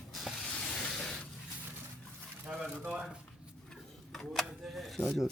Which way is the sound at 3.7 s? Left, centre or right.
Centre.